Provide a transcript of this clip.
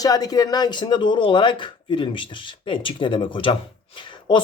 Aşağıdakilerin hangisinde doğru olarak verilmiştir? Pençik ne demek hocam?